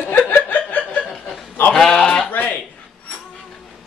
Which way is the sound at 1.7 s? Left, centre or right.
Centre.